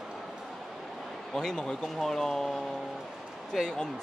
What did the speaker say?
我希望佢公開咯，即係我唔。